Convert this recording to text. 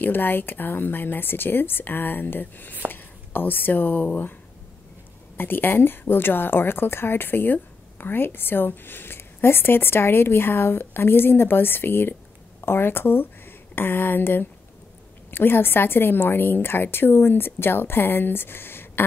You like my messages, and also at the end we'll draw an oracle card for you. All right, so let's get started. I'm using the BuzzFeed Oracle, and we have Saturday morning cartoons, gel pens,